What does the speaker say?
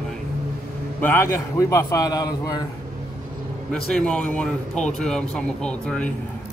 But we bought $5 worth. Miss Ema only wanted to pull two of them, so I'm gonna pull three.